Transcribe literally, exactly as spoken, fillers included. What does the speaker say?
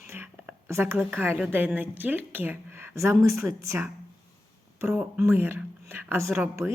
Закликає людей не тільки замислитися про мир, а зробити.